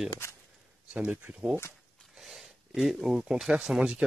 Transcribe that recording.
Ça met plus trop. Et au contraire, ça m'handicape.